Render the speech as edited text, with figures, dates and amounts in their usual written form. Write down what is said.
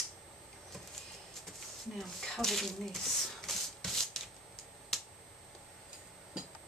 Now I'm covered in this.